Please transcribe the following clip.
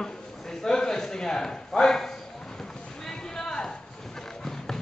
Sista utväxlingen. Fight! Kom igen killar!